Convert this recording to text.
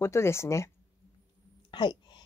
ことですね。はい。